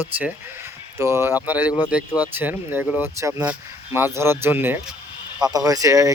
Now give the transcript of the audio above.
হচ্ছে। তো আপনারা এগুলো দেখতে পাচ্ছেন, এগুলো হচ্ছে আপনার মাছ ধরার জন্যে পাতা হয়েছে।